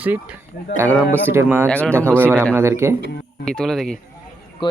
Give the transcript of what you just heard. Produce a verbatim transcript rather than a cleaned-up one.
Seat. এগারো নম্বর সিটের মাছ দেখাবো এবার আপনাদেরকে। তোলে দেখি।